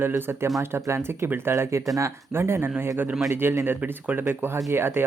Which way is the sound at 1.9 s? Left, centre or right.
Right.